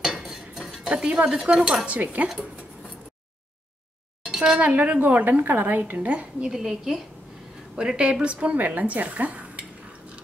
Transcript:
അപ്പോൾ തീ പതുക്കെ ഒന്ന് കുറച്ച് വെക്കാം. ഇപ്പോൾ നല്ലൊരു ഗോൾഡൻ കളറായിട്ടുണ്ട്. ഇതിലേക്ക് 1 ടേബിൾ സ്പൂൺ വെള്ളം ചേർക്കാം.